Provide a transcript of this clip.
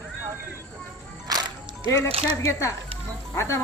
हे लक्षात घेता आता.